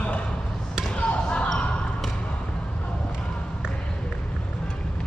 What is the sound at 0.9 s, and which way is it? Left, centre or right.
Basketball bounce, left.